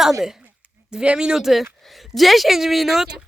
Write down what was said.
Mamy. 2 minuty. 10 minut.